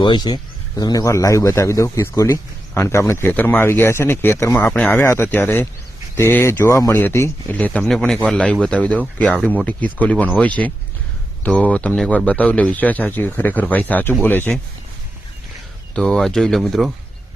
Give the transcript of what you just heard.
હોય છે. તો તમને એકવાર લાઈવ બતાવી દઉં ખિસકોલી, કારણ કે આપણે ખેતરમાં આવી ગયા છે ને ખેતરમાં આપણે આવ્યા હતા ત્યારે તે જોવા મળી હતી, એટલે તમને પણ એકવાર લાઈવ બતાવી દઉં કે આવડી મોટી ખિસકોલી પણ હોય છે. તો તમને એકવાર બતાવું એટલે વિશ્વાસ આવે છે કે ખરેખર ભાઈ સાચું બોલે છે. તો આ જોઈ લો મિત્રો.